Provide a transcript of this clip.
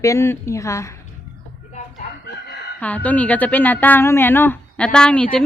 เป็นนี่ค่ะ ค่ะ ตรงนี้ก็จะเป็นหน้าต่างเนาะแม่เนาะหน้าต่างนี่จะ